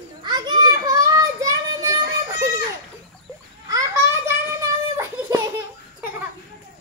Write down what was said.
आगे हो जाना ना में बैठ गए। आहो जाना ना में बैठ गए।